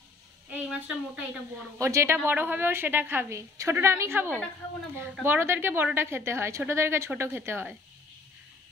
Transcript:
এই মাছটা মোটা, এটা বড়। ও যেটা বড় হবে ও সেটা খাবে, ছোটটা আমি খাবো। খাবো না বড়টা। বড়দেরকে বড়টা খেতে হয়, ছোটদেরকে ছোট খেতে হয়।